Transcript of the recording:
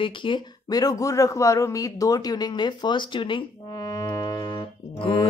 देखिए, मेरो गुर रखवारो मीत दो ट्यूनिंग ने। फर्स्ट ट्यूनिंग गुर।